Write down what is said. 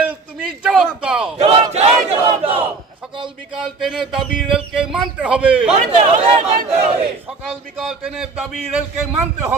তুমি জবাব দাও। সকাল বিকাল ট্রেনের দাবি রেলকে মানতে হবে। সকাল বিকাল ট্রেনের দাবি রেলকে মানতে হবে।